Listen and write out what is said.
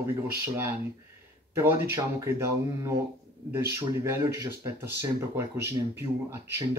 Grossolani, però diciamo che da uno del suo livello ci si aspetta sempre qualcosina in più, accenda.